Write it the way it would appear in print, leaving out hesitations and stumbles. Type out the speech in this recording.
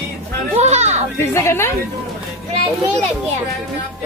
फिर से करना। नहीं लग गया।